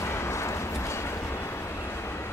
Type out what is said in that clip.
(no speech)